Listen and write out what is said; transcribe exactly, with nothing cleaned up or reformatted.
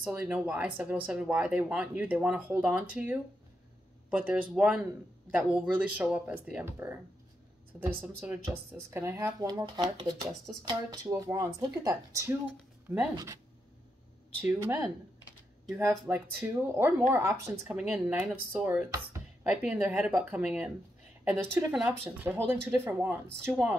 Necessarily know why, seven oh seven, why they want you. They want to hold on to you. But there's one that will really show up as the Emperor. So there's some sort of justice. Can I have one more card for the Justice card? Two of Wands. Look at that. Two men. Two men. You have like two or more options coming in. Nine of Swords might be in their head about coming in. And there's two different options. They're holding two different wands. Two wands.